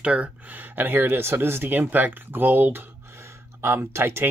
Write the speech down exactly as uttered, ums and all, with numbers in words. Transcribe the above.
And here it is. So this is the Impact Gold um, titanium.